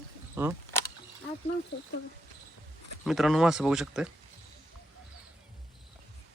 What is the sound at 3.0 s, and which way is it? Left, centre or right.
Speech, centre.